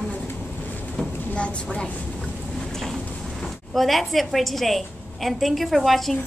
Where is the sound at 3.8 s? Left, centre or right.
Centre.